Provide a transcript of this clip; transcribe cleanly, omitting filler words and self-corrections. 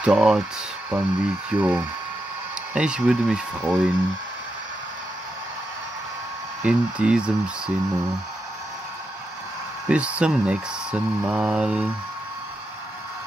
Dort beim Video. Ich würde mich freuen. In diesem Sinne, bis zum nächsten Mal.